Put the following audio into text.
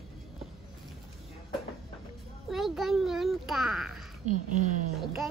May ganyan ka. May